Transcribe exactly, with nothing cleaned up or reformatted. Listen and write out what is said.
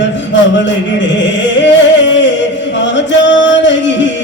അവളെവിടെ ആ ജാനകി?